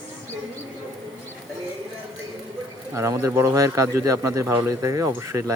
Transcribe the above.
আর আমাদের বড় ভাইয়ের কাজ যদি আপনাদের ভালো লেগে থাকে অবশ্যই।